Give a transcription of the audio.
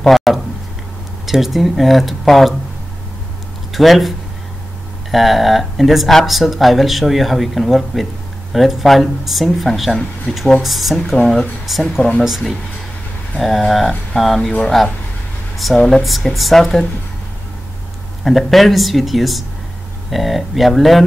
Part 13 to part 12. In this episode, I will show you how you can work with readFileSync function, which works synchronously on your app. So let's get started. In the previous videos, we have learned.